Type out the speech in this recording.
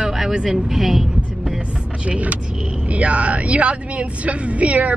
I was in pain to miss JT. Yeah, you have to be in severe